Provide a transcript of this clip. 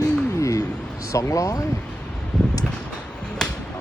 200.